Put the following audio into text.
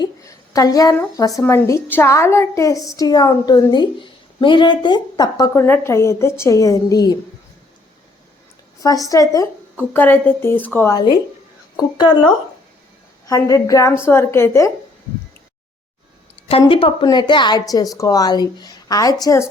కళ్యాణ రసం అండి. చాలా టేస్టీగా ఉంటుంది. మీరైతే తప్పకుండా ట్రై అయితే చేయండి. ఫస్ట్ అయితే కుక్కర్ అయితే తీసుకోవాలి. కుక్కర్లో 100 గ్రామ్స్ వరకు అయితే కందిపప్పునైతే యాడ్ చేసుకోవాలి. యాడ్.